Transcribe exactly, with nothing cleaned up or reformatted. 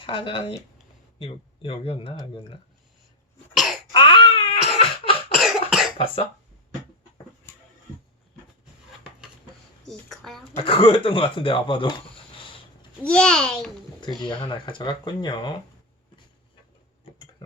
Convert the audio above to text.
타잔이 여, 여기였나? 여기였나? 아! 봤어? 이거야. 아, 그거였던 것 같은데 아빠도. 예. 드디어 하나 가져갔군요.